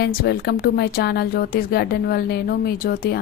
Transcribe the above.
Friends, welcome to my channel Jyothi's garden world. నేను మీ జ్యోతి.